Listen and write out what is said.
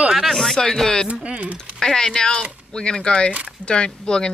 I don't like So good. Okay, now we're gonna go. Don't vlog.